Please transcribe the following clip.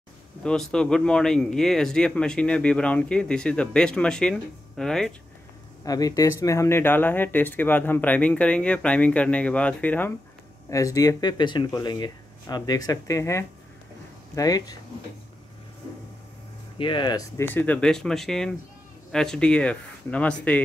दोस्तों good morning. ये HDF machine है बी ब्राउन की। This is the best machine, right. अभी टेस्ट में हमने डाला है, टेस्ट के बाद हम प्राइमिंग करेंगे, प्राइमिंग करने के बाद फिर हम HDF पे पेशेंट को लेंगे। आप देख सकते हैं, right. Yes, this is the best machine HDF। नमस्ते।